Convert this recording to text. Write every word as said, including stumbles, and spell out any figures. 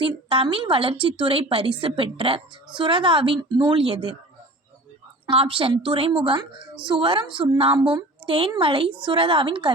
தமிழ் வளர்ச்சித்துறை பரிசு பெற்ற சுரதாவின் நூல் எது? ஆப்ஷன்: துறைமுகம், சுவரும் சுண்ணாம்பும், தேன்மழை, சுரதாவின்.